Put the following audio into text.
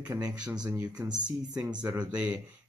Connections and you can see things that are there.